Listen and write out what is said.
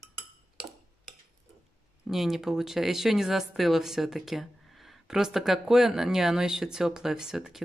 Не, не получается. Еще не застыло все-таки. Просто какое... Не, оно еще теплое все-таки.